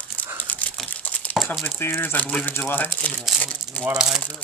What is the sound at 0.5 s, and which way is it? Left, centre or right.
Typing, left.